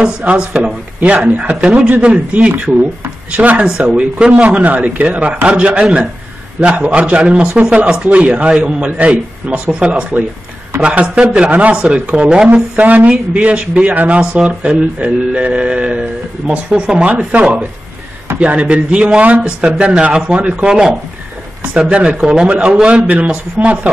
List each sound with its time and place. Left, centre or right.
0.0 s speech: centre
12.7 s speech: right